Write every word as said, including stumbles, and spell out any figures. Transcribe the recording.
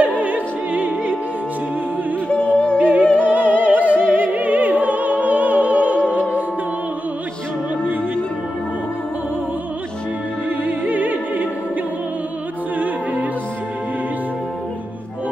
し主の御頭、悩みとしやつえし。